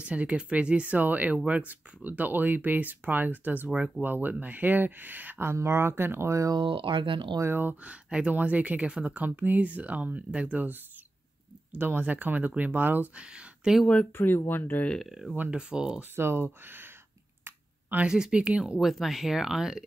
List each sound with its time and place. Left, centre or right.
0.0 s speech: right
7.4 s speech: right
7.8 s speech: centre
11.8 s speech: right
13.1 s speech: centre
14.1 s speech: left
15.0 s speech: centre
15.5 s speech: centre
16.2 s speech: right
17.5 s finger snapping: right
18.0 s speech: centre
18.8 s speech: centre